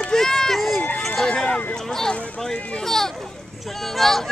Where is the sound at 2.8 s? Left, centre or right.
Centre.